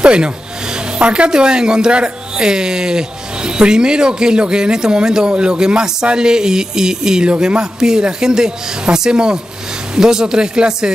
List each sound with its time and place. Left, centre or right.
0.0 s speech: centre